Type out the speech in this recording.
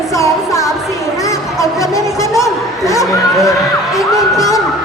สองสามสี่ห้าเอาคนหนึ่งอีกคนหนึ่ง อีกหนึ่งคน อีกหนึ่งคน